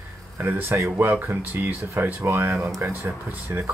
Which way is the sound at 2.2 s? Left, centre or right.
Right.